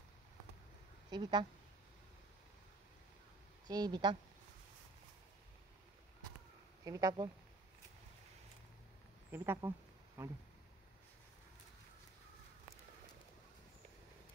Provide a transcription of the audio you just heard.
ちびたん。ちびたん。ちびたくん。ちびたくん。おいで。